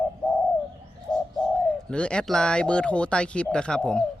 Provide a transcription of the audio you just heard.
หรือ add ไลน์เบอร์โทรใต้คลิปนะครับผม